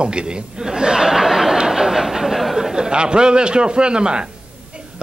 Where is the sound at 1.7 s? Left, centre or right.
Centre.